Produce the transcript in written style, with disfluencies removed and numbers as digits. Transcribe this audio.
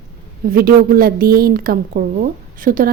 ভিডিওগুলো দিয়ে ইনকাম করব। সুতরাং।